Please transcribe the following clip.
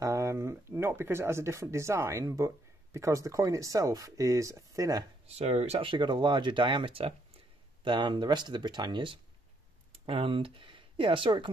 Not because it has a different design, but because the coin itself is thinner. So it's actually got a larger diameter than the rest of the Britannias. And yeah, I saw it come